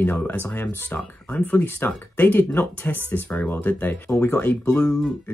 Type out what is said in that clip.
Know, as I am stuck. I'm fully stuck. They did not test this very well, did they? Well, we got a blue